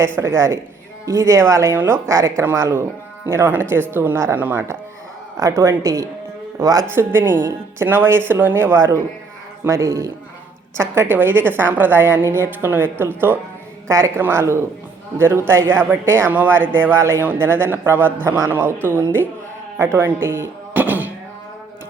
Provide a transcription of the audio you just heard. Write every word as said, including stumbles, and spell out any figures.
గారి ఈ దేవాలయంలో కార్యక్రమాలు నిర్వహణ చేస్తూ ఉన్నారన్నమాట. అటువంటి వాక్శుద్ధిని చిన్న వయసులోనే వారు మరి చక్కటి వైదిక సాంప్రదాయాన్ని నేర్చుకున్న వ్యక్తులతో కార్యక్రమాలు జరుగుతాయి కాబట్టే అమ్మవారి దేవాలయం దినదిన ప్రవర్ధమానం అవుతూ ఉంది. అటువంటి.